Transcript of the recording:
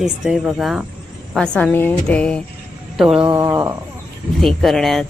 दिसतोय बघा. असं आम्ही ते टोळं ते करण्यात.